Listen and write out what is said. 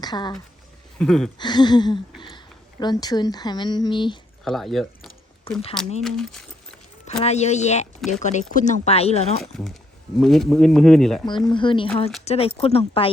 ค่ะ ลงทุนให้มันมี ภาระเยอะ พื้นฐานนิดนึง ภาระเยอะแยะ เดี๋ยวก็ได้ขุดหนองปลาอีกแล้วเนาะ มื้ออื่นมื้อฮื้อนี่แหละ มื้ออื่นมื้อฮื้อนี่เฮาจะได้ขุดหนองปลา